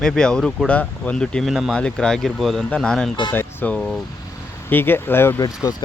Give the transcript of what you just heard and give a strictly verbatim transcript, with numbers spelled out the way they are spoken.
May be ಅವರು ಕೂಡ ಒಂದು ಟೀಮಿನ ಮಾಲೀಕರಾಗಿರ್ಬೋದು ಅಂತ ನಾನು ಅನ್ಕೋತಾ. ಸೊ ಹೀಗೆ ಲೈವ್ ಅಪ್ಡೇಟ್ಸ್ಗೋಸ್ಕರ.